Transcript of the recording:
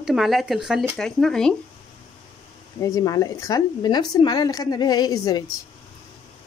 معلقه الخل بتاعتنا اهي، ادي معلقه خل بنفس المعلقة اللي خدنا بيها إيه الزبادي.